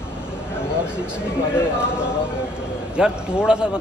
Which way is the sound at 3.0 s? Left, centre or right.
Centre.